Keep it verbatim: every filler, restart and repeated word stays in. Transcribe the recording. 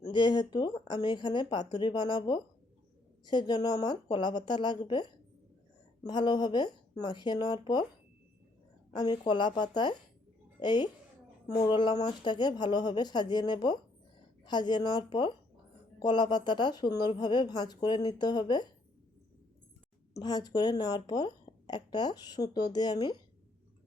যেহেতু আমি এখানে পাতুরি বানাবো, সেজন্য আমার কলা পাতা লাগবে। ভালোভাবে মাখিয়ে নেওয়ার পর আমি কলা পাতায় এই মোরলা মাছটাকে ভালোভাবে সাজিয়ে নেব। সাজিয়ে নেওয়ার পর কলা পাতাটা সুন্দরভাবে ভাঁজ করে নিতে হবে। ভাঁজ করে নেওয়ার পর একটা সুতো দিয়ে আমি।